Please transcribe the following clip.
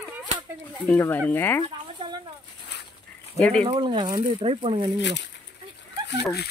இங்க பாருங்க எப்படி வந்து ட்ரை பண்ணுங்க நீங்களும்.